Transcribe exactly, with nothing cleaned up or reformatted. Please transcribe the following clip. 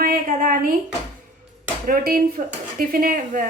కదా అని రొటీన్ టిఫినే.